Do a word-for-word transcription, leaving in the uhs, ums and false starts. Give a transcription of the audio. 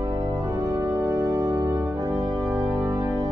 (no speech)